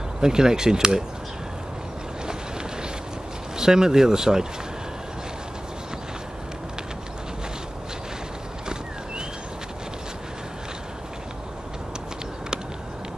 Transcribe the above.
And connects into it. Same at the other side.